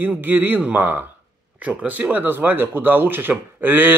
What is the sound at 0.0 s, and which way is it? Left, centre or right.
Speech, right.